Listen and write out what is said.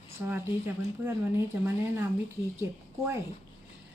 สวัสดีจ้ะเพื่อนๆวันนี้จะมาแนะนำวิธีเก็บกล้วย